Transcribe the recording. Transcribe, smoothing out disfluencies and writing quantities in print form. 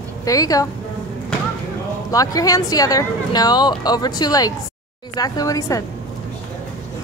There you go. Lock your hands together. No, over two legs. Exactly what he said.